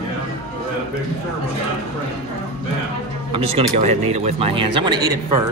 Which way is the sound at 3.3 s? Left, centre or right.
Centre.